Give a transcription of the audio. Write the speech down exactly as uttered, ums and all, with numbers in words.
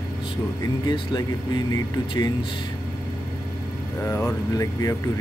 So in case like if we need to change, uh, or like we have to